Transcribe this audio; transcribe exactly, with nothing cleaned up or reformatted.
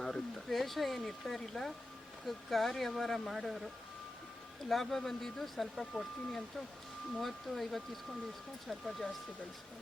ದ್ವೇಷ ಏನು ಇರ್ತಾ ಇರಲಿಲ್ಲ. ಕಾರ್ ವ್ಯವಹಾರ ಮಾಡೋರು. ಲಾಭ ಬಂದಿದ್ದು ಸ್ವಲ್ಪ ಕೊಡ್ತೀನಿ ಅಂತ ಮೂವತ್ತು ಐವತ್ತು ಇಸ್ಕೊಂಡು ಇಸ್ಕೊಂಡು ಸ್ವಲ್ಪ ಜಾಸ್ತಿ ಗಳಿಸ್ಕೊಂಡು.